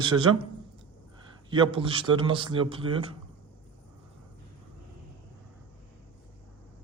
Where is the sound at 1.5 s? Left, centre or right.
Centre.